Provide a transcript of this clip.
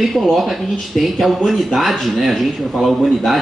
Ele coloca que a gente tem que a humanidade, né, a gente vai falar humanidade,